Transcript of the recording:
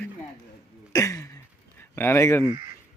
நான் நினைக்கிறேன்.